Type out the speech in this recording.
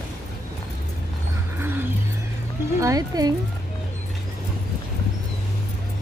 I think.